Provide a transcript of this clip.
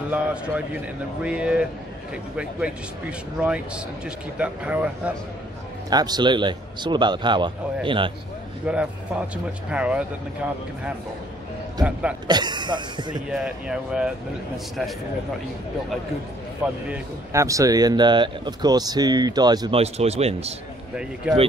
Large drive unit in the rear, keep the weight distribution right, and just keep that power up. Absolutely. It's all about the power, Oh, yeah. You know. You've got to have far too much power than the car can handle. That's the litmus test for whether or not you've built a good, fun vehicle. Absolutely, and of course, who dies with most toys wins. There you go.